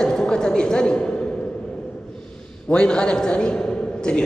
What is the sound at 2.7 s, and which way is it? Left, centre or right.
A man's voice, left.